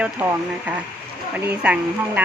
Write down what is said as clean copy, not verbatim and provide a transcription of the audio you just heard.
วทองนะคะวันนี้สั่งห้องน้ำ